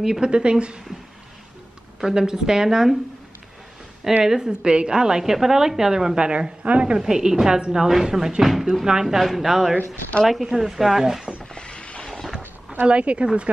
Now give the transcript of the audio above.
You put the things for them to stand on. Anyway, this is big. I like it, but I like the other one better. I'm not going to pay $8,000 for my chicken coop, $9,000. I like it because it's got, Yes. I like it because it's got